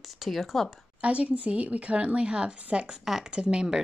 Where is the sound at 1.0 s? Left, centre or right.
Right.